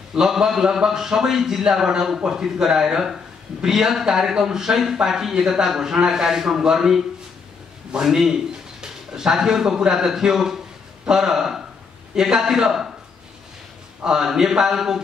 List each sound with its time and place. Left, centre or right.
0.1 s a man's voice: centre
14.0 s a man's voice: centre